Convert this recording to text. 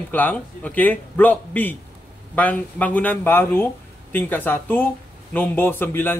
Klang, okey, Blok B, bangunan baru, tingkat 1, nombor 9.